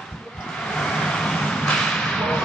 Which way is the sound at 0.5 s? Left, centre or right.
Centre.